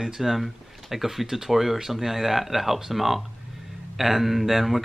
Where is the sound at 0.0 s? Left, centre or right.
Centre.